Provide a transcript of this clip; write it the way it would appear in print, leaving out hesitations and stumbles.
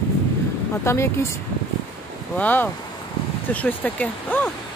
А там якісь. Вау! Це щось таке. О!